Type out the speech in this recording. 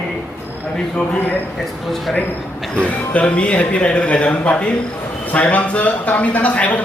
अभी जो भी है एक्सपोज करेंगे. तर मी हॅपी रायडर गजानन पाटील. साहेबांचं आता आम्ही त्यांना साहेबच.